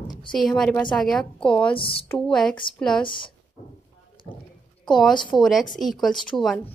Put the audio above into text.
सो ये हमारे पास आ गया cos 2x plus cos 4x equals to 1।